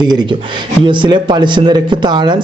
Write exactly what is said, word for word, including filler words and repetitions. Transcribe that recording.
അധികരിക്കും. U എസിലെ പലിശ നിരക്ക് താഴാൻ.